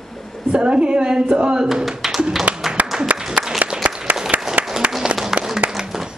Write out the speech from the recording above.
Saranghae to all.